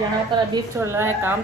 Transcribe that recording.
यहाँ पर अभी चल रहा है काम।